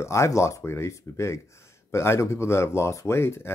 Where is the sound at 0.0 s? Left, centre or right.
Left.